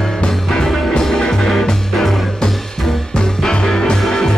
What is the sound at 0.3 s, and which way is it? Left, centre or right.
Music, centre.